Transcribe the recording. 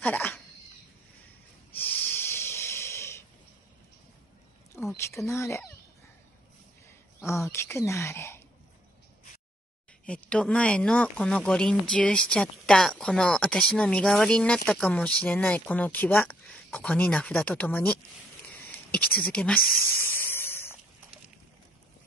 から。大きくなれ。大きくなれ。前のこのご臨終しちゃった、この私の身代わりになったかもしれないこの木は、ここに名札とともに生き続けます。